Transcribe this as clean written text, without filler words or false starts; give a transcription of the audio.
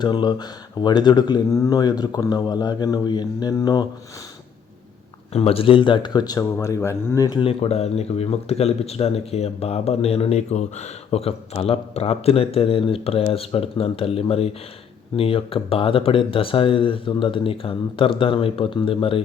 జీవితంలో ఒడిదుడుకులు ఎన్నో ఎదుర్కొన్నావు. అలాగే నువ్వు ఎన్నెన్నో మజిలీలు దాటుకొచ్చావు. మరి ఇవన్నిటిని కూడా నీకు విముక్తి కల్పించడానికి బాబా నేను నీకు ఒక ఫల ప్రాప్తినైతే నేను ప్రయాసపెడుతున్నాను తల్లి. మరి నీ యొక్క బాధపడే దశ ఏదైతే ఉందో అది నీకు అంతర్ధానం అయిపోతుంది. మరి.